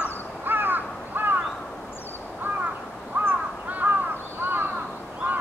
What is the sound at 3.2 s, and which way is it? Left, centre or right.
Crow, right.